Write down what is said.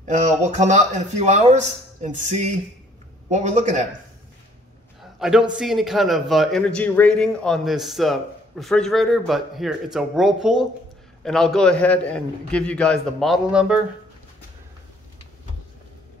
We'll come out in a few hours and see what we're looking at. I don't see any kind of energy rating on this refrigerator, but here it's a Whirlpool, and I'll go ahead and give you guys the model number.